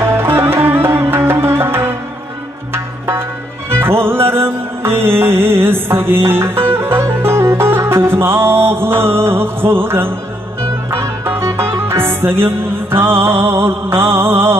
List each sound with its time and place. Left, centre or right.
0.0 s music: right